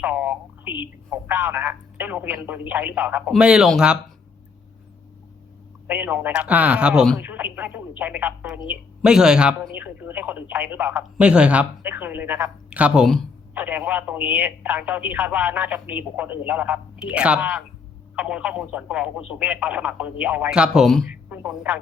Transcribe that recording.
24169นะฮะได้ลงทะเบียนเบอร์นี้ใช้หรือเปล่าครับผม ไม่ได้ลงครับ ไม่ได้ลงนะครับ ครับผม เคยซื้อซิมให้ผู้อื่นใช้ไหมครับเบอร์นี้ ไม่เคยครับ เบอร์นี้เคยซื้อให้คนอื่นใช้หรือเปล่าครับ ไม่เคยครับ ไม่เคยเลยนะครับ ครับผม แสดงว่าตรงนี้ทางเจ้าที่คาดว่าน่าจะมีบุคคลอื่นแล้วล่ะครับ ที่แอบ ครับ อ้างขโมยข้อมูลส่วนตัวของคุณสุเมธมาสมัครเบอร์นี้เอาไว้ ครับผม ซึ่งตรงนี้ทาง